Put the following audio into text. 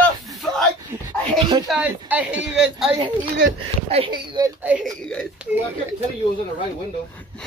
Fuck! I hate you guys. I hate you guys. I hate you guys. I hate you guys. I hate you guys. Well, I kept telling you it was in the right window.